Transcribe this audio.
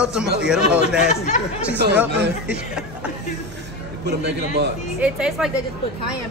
Them, yeah, them hoes nasty. She smelled them. They put them back in the box. It tastes like they just put cayenne.